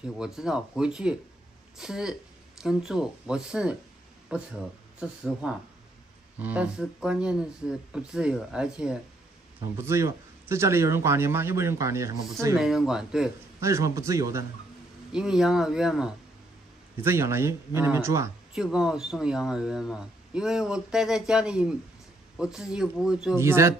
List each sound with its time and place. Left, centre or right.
0.0 s a man's voice: centre